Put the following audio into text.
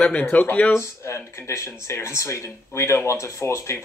In Tokyo? Rights and conditions here in Sweden. We don't want to force people.